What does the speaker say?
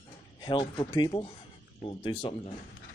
Help for people. We'll do something to